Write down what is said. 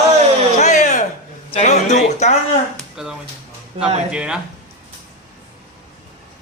ใช่เออ ใจ แล้วดุจังอะ ก็ต้องไม่ถ้าเหมือนเจอนะ